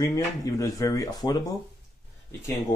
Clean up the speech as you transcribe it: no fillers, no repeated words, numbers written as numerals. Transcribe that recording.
Premium, even though it's very affordable. You can't go